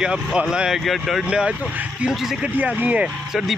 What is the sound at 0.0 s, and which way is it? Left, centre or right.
Speech, centre.